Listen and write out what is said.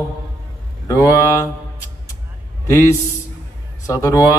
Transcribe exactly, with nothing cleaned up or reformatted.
Dua, tis, satu dua.